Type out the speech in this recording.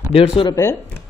150 रुपये।